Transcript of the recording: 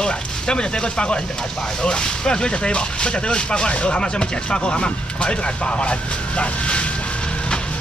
来，啥物食这个100块来，这边来100个倒啦。不要想食这无？欲食这个100块来倒，蛤蟆啥物食100块蛤蟆，看彼边来100块来，来。